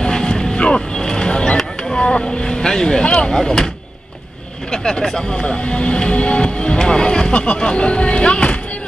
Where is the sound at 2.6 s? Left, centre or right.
Centre.